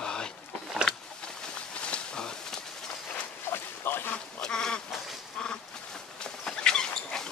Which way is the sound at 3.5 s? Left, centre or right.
Left.